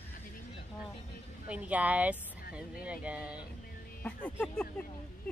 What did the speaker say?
Oh, ini guys, ini guys.